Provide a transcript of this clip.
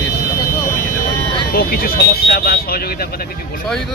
এসেছিলাম অভিজিতের বাড়ি। ও কিছু সমস্যা বা সহযোগিতার কথা কিছু বলে? সহযোগিতা।